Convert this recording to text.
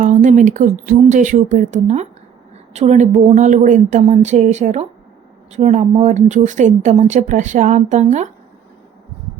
బాగుంది. మీకు జూమ్ చేసి చూపెడుతున్నా చూడండి. బోనాలు కూడా ఎంత మంచిగా చేశారో చూడండి. అమ్మవారిని చూస్తే ఎంత మంచిగా ప్రశాంతంగా.